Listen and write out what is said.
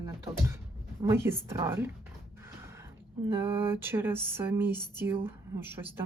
Мене тут магістраль через мій стіл, ну, щось там.